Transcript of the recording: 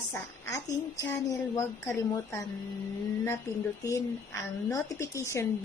Sa ating channel, huwag kalimutan na pindutin ang notification.